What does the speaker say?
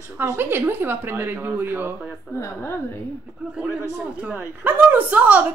Ah, ma quindi è lui che va a prendere Yurio. Allora io. È quello che arriva in moto. Ma non lo so!